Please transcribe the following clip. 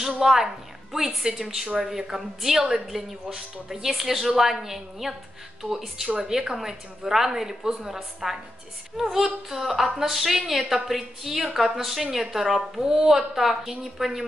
Желание быть с этим человеком, делать для него что-то. Если желания нет, то и с человеком этим вы рано или поздно расстанетесь. Ну вот, отношения — это притирка, отношения — это работа. Я не понимаю.